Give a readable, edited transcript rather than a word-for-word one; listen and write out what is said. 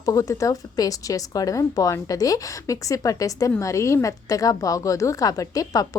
పప్పుగుత్తితో paste చేసుకోవడమే బాగుంటుంది. Mixie పట్టేస్తే మరీ మెత్తగా బాగోదు కాబట్టి పప్పు.